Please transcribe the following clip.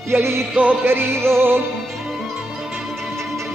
Y el hijo querido.